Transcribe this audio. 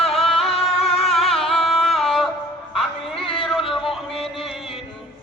আমিরুল মুমিনিন।